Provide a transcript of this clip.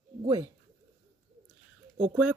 Gwe.